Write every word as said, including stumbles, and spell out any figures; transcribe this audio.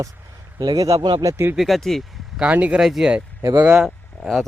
लगेच आपण आपल्या तीळ पिकाची काढणी करायची आहे. हे बघा आता.